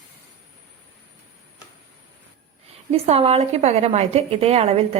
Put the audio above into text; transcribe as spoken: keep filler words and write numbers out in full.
ഇനി സവാളയ്ക്ക് പകരമായിട്ട് ഇതേ അളവിൽ തന്നെ.